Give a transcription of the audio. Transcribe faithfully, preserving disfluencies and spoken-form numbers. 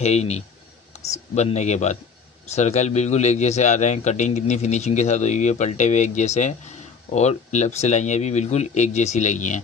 है ही नहीं बनने के बाद। सर्कल बिल्कुल एक जैसे आ रहे हैं, कटिंग कितनी फिनिशिंग के साथ हुई हुई है, पलटे हुए एक जैसे हैं और लब सिलाइयाँ भी बिल्कुल एक जैसी लगी हैं।